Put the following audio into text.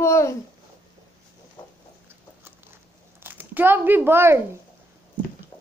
Chubby Barley.